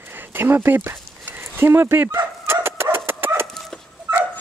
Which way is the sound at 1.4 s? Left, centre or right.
Right.